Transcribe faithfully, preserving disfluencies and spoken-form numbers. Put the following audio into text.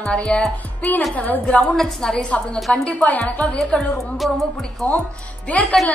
நிறைய பீனட்ஸ், அதாவது ground nuts நிறைய சாப்பிடுங்க. கண்டிப்பா எனக்கெல்லாம் வேர்க்கடலை ரொம்ப ரொம்ப பிடிக்கும். வேர்க்கடலை.